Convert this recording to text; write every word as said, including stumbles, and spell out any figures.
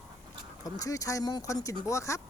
ผมชื่อชัยมงคลกลิ่นบัวครับ